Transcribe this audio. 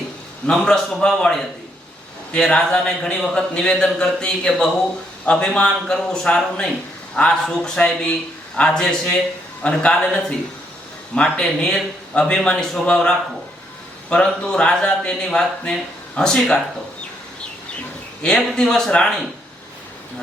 નમ્ર સ્વભાવવાળી હતી. તે રાજાને ઘણી વખત નિવેદન કરતી કે બહુ અભિમાન કરવું સારું નહીં. આ સુખ સાહેબી આજે છે અને કાલે નથી, માટે નિર અભિમાની સ્વભાવ રાખવો. પરંતુ રાજા તેની વાતને હસી કાઢતો. એક દિવસ રાણી